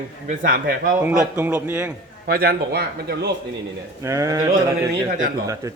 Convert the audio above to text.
เป็นสามแผลเพราะ ตรงหลบตรงหลบนี่เอง พระอาจารย์บอกว่ามันจะรวบนี่นี่นี่ เออ จะรวบตรงนี้พระอาจารย์บอก เจอ